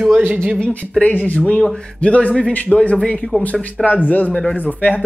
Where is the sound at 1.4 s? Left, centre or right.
Left.